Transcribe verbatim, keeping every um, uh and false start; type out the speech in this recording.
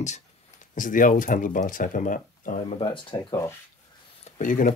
This is the old handlebar tape I'm, at, I'm about to take off. But you're gonna